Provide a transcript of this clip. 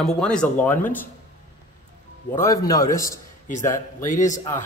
Number one is alignment. What I've noticed is that leaders are